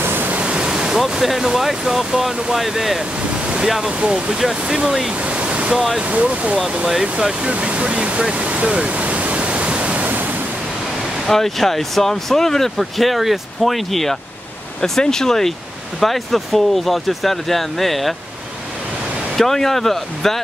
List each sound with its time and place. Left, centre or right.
0.0 s pink noise: right
0.3 s speech: right; by 5.1 s centre
5.3 s waterfall: right
5.8 s speech: centre
6.0 s speech: right
6.9 s speech: centre
7.4 s waterfall: right
11.2 s speech: centre
19.3 s speech: centre